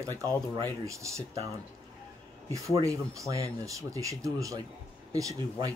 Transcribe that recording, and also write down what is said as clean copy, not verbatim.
Like all the writers to sit down before they even plan this. What they should do is like basically write.